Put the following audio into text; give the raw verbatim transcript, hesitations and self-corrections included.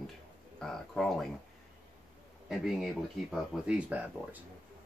uh, crawling and being able to keep up with these bad boys.